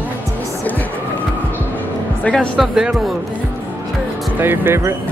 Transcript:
They got stuffed animals. Is that your favorite?